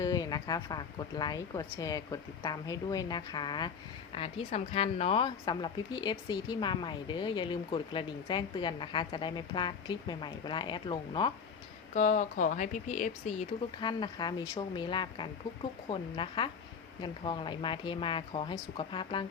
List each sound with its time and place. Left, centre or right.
0.0 s a woman's voice: centre
11.9 s a woman's voice: left
13.8 s a woman's voice: centre